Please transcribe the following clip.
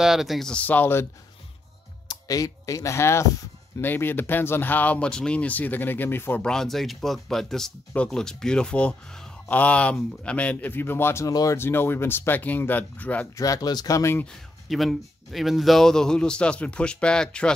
That I think it's a solid 8, 8.5. Maybe it depends on how much leniency they're going to give me for a Bronze Age book, but this book looks beautiful. I mean, if you've been watching the Lords, you know we've been speccing that Dracula is coming. Even though the Hulu stuff's been pushed back, trust